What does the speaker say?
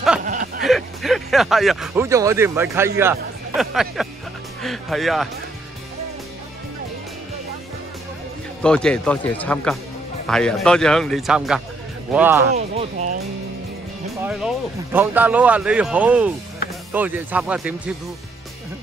係啊，好在我哋唔係契㗎，係啊，係啊，多謝多謝參加，係啊，多謝向你參加，哇！我唐大佬，唐大佬啊，你好，多謝參加點稱呼。